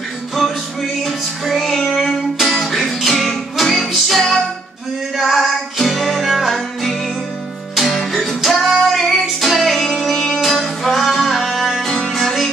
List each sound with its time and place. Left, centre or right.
1.0 s music: centre